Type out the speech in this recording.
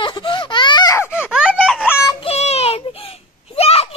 Ah, udah sakit. Sakit.